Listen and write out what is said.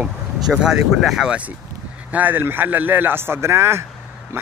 شوف هذه كلها حواسي. هذا المحل الليلة اصطدناه.